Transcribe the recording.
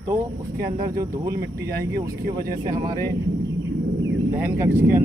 तो उसके अंदर जो धूल मिट्टी जाएगी उसकी वजह से हमारे दहन कक्ष के।